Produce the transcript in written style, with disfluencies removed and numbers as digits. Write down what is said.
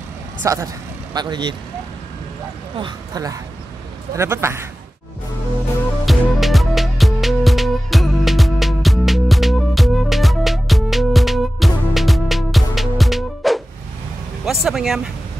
Sợ thật, bạn có thể nhìn. Oh, thật là vất vả. What's up anh em?